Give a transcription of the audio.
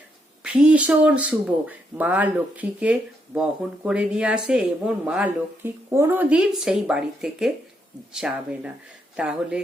ভীষণ শুভ। মা লক্ষ্মীকে বহন করে নিয়ে আসে এবং মা লক্ষ্মী কোনো দিন সেই বাড়ি থেকে যাবে না। তাহলে।